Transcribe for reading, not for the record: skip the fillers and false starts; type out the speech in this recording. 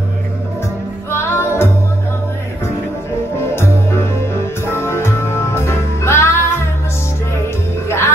For one of it. By mistake.